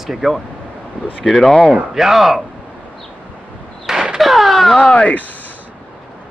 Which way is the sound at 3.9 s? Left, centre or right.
Centre.